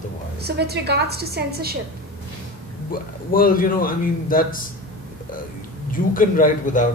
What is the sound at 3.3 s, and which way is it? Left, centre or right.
A man's voice, left.